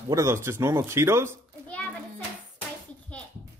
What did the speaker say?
What are those, just normal Cheetos? Yeah, but it says spicy kick.